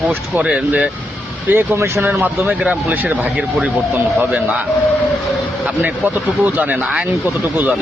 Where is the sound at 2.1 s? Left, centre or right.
Right.